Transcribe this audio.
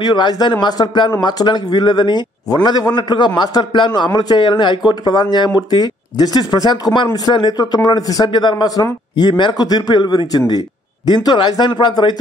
మరియు రాజధాని master plan మార్చడానికి వీల్లేదని, ఉన్నది ఉన్నట్లుగా మాస్టర్ ప్లాన్ అమలు చేయాలని హైకోర్టు ప్రధాన న్యాయమూర్తి జస్టిస్ ప్రశాంత్ కుమార్ మిశ్రా నేతృత్వంలోని త్రిసభ్య ధర్మాసనం ఈ మేరకు తీర్పు వెలువరించింది. దీంతో రాజధాని ప్రాంత రైతులు